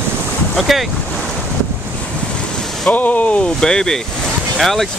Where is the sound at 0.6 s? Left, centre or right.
Centre.